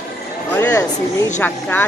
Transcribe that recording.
Olha, vocês veem jacá,